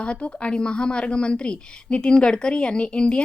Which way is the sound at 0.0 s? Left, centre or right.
Left.